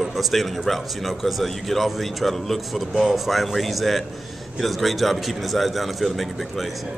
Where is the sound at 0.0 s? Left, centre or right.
Centre.